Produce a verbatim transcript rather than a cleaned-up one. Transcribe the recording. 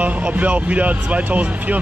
Ob wir auch wieder zweitausendvierundzwanzig.